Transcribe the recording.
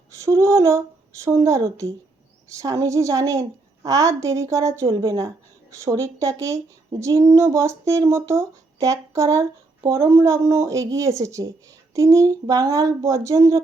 শুরু হলো সন্ধ্যারতি। স্বামীজি জানেন আর দেরি করা চলবে না, শরীরটাকে জীর্ণ বস্ত্রের মতো ত্যাগ করার পরম লগ্ন এগিয়ে এসেছে। তিনি বাঙাল ব্রজেন্দ্র।